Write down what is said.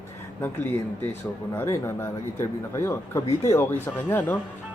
ng kliyente. So, kunwari, no, na nag-interview na kayo, Cavite, okay sa kanya, no?